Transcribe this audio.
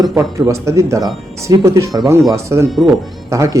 পট্র বস্ত্রাদির দ্বারা শ্রীপতির সর্বাঙ্গ আচ্ছাদন পূর্বক তাহাকে।